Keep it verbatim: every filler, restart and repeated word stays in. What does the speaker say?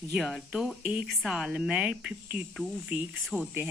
year. तो एक साल में fifty two weeks होते हैं।